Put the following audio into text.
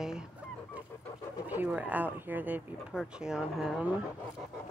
If he were out here, they'd be perching on him.